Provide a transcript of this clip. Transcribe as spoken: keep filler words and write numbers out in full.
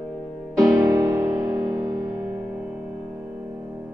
(no speech)